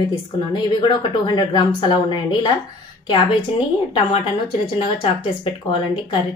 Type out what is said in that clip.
తీసుకున్నాను. ఇవి కూడా ఒక 200 గ్రామ్స్ అలా ఉన్నాయండి. ఇలా క్యాబేజీని టమాటాను చిన్న చిన్నగా చాప్ చేసి పెట్టుకోవాలండి. కర్రీ.